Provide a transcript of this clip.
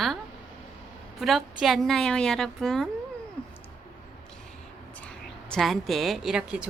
부럽지 않나요, 여러분? 자, 저한테 이렇게.